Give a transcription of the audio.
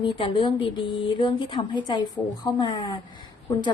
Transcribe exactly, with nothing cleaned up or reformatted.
มีแต่เรื่องดีๆ เรื่องที่ทำให้ใจฟูเข้ามา คุณจะ